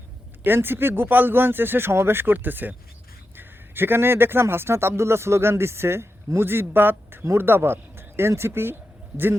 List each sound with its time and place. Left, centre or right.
0.4 s a man's voice: right